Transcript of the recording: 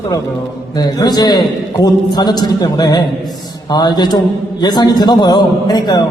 더라고요. 네, 그리고 이제 곧 4년차기 때문에 아, 이게 좀 예상이 되나 봐요. 그러니까요.